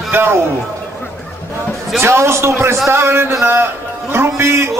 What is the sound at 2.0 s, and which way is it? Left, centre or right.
A man's voice, right.